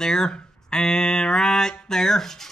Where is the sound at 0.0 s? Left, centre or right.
Centre.